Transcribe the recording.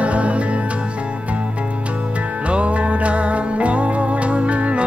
Lord, I'm one.